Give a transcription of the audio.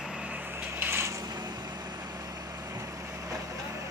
(no speech)